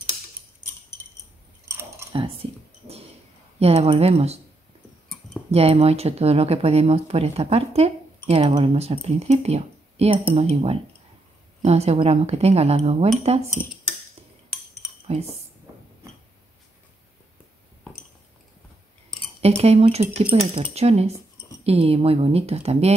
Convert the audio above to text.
Así. Y ahora volvemos. Ya hemos hecho todo lo que podemos por esta parte y ahora volvemos al principio y hacemos igual. Nos aseguramos que tenga las dos vueltas, sí. Pues es que hay muchos tipos de torchones y muy bonitos también.